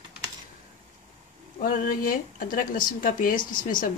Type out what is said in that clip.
और ये अदरक लहसुन का पेस्ट इसमें सब।